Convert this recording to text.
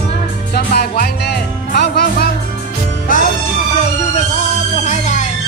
Chọn bài của anh đây. Không, không, không. Không, kiểu như là có một hai bài.